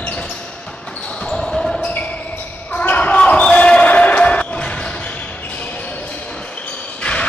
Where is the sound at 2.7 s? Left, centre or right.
Left.